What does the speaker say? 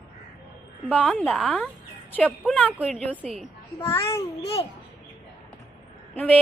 బాగుందా? చెప్పు నాకు ఇటు చూసి. బాగుంది. నువ్వే.